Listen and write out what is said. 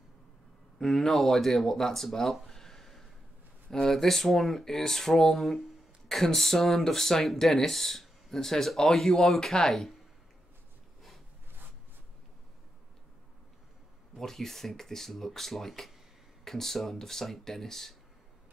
No idea what that's about. This one is from Concerned of St. Denis. It says, "Are you okay?" What do you think this looks like, Concerned of St. Denis?